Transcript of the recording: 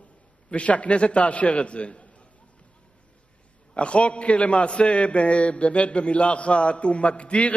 ושהכנסת תאשר את זה. החוק למעשה, באמת במלה אחת, הוא מגדיר.